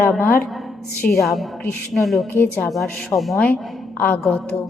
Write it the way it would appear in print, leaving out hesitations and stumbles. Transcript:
আমার শ্রীরামকৃষ্ণ লোকে যাবার সময় আগত।